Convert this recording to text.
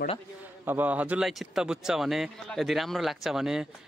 अब हजुरलाई चित्त बुझ्छ भने, यदि राम्रो लाग्छ भने।